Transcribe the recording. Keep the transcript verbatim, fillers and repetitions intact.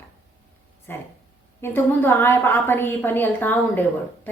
సరే, ఇంతకుముందు ఆ ఆ పని ఈ పని వెళ్తూ ఉండేవాడు.